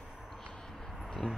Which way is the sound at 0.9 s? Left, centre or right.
Centre.